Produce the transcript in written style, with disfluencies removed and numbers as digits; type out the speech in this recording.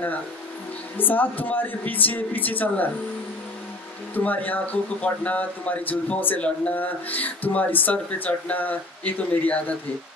साथ तुम्हारे पीछे पीछे चलना, तुम्हारी आंखों को पढ़ना, तुम्हारी जुल्फों से लड़ना, तुम्हारी सर पे चढ़ना, ये तो मेरी आदत है।